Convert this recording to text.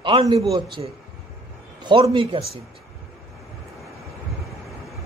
আর নেব হচ্ছে formic acid.